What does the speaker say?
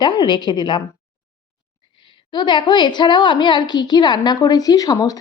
রেখে দিলাম। তো দেখো, এছাড়াও আমি আর কি কি রান্না করেছি সমস্ত।